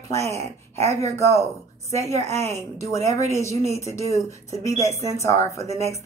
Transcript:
Plan, have your goal, set your aim, do whatever it is you need to do to be that centaur for the next